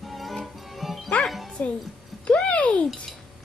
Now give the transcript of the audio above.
That's a great!